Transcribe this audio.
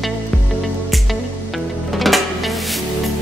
(no speech)